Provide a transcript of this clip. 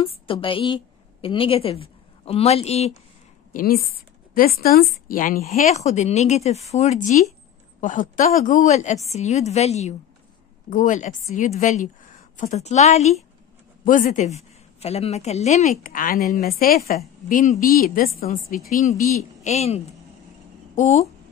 تبقى إيه؟ بال negative. امال إيه يا ميس distance؟ يعني هاخد ال negative 4 دي واحطها جوه ال absolute value، جوه ال absolute value، فتطلع لي positive. فلما اكلمك عن المسافة بين B، distance between B and O.